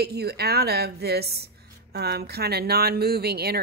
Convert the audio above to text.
Get you out of this kind of non-moving inner.